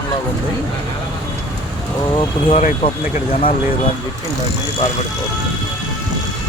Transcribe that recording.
లాగా ఉంది. ఓ పులిహోర అయిపోతుంది, ఇక్కడ జనాలు లేరు అని చెప్పి ఇందాక నుంచి బాధపడిపోతుంది.